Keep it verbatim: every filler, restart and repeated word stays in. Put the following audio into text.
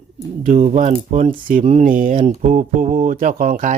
อยู่บ้านโพนสิมนี่อันผู้ผู้ผู้เจ้าของขาย.